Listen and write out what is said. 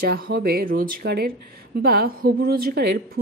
যা হবে রোজগারের বা হবু রোজগারের।